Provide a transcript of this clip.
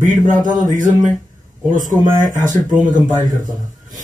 Beat बनाता था reason में और उसको मैं एसिड प्रो में कंपाइल करता था।